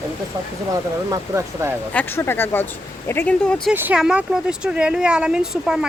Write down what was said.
এমনিতে সব কিছু বানাতে পারবেন, মাত্র 100 টাকা গজ। 100 টাকা গজ। এটা কিন্তু হচ্ছে Shyama cloth store, railway Alamin super.